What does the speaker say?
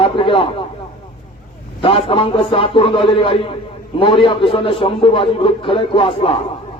केला. तास क्रमांक 7 वरून झालेली गाडी मोर्या प्रसन्न शंभूबाजी ग्रुप खडकवासला.